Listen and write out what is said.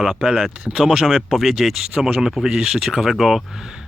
Pellet. Co możemy powiedzieć jeszcze ciekawego?